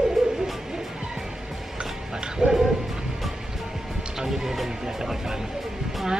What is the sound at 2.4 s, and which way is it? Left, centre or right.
Bow-wow, right.